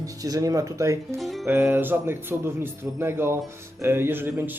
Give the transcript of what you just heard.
Widzicie, że nie ma tutaj żadnych cudów, nic trudnego. Jeżeli będziecie